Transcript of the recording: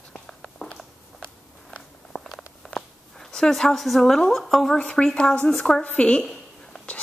So this house is a little over 3,000 square feet. Just